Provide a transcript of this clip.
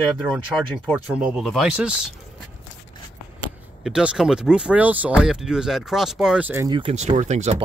They have their own charging ports for mobile devices. It does come with roof rails, so all you have to do is add crossbars and you can store things up.